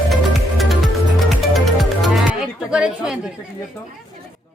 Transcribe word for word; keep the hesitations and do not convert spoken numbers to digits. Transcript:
হ্যাঁ, একটু করে ছুঁয়ে দিন।